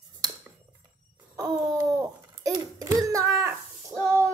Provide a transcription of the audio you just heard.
Oh, it did not close.